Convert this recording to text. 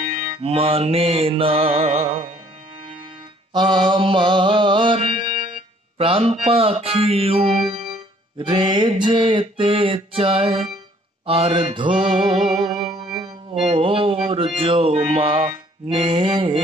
মানে না। আমার প্রাণ পাখিও রে যেতে চায় আর ধৈর্য মানে।